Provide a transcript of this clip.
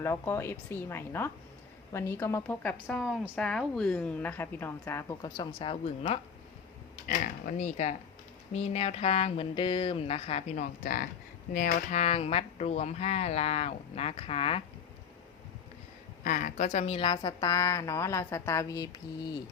แล้วก็ FC ใหม่เนาะ วันนี้ก็มาพบกับซ่องสาววึงนะคะ พี่น้องจ้าพบกับซ่องสาววึงเนาะ วันนี้ก็ มีแนวทางเหมือนเดิมนะคะ พี่น้องจ้าแนวทางมัดรวม 5 ลาวนะคะ ก็จะมีลาวสตาร์เนาะลาวสตาร์ VIP